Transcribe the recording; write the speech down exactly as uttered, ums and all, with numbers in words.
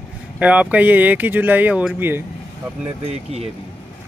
आपका ये एक ही झूला है या और भी है? अपने तो एक ही है।